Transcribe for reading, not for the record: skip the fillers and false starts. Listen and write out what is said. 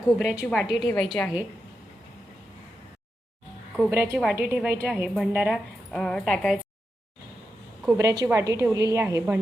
खोबऱ्याची वाटी ठेवायची आहे. खोबऱ्याची वाटी ठेवायची आहे. भंडारा टाकायचा. खोबऱ्याची वाटी ठेवलेली आहे.